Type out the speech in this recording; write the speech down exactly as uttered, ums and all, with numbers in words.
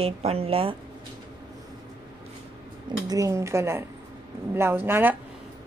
பண்ணல. Green colour blouse நல்லா.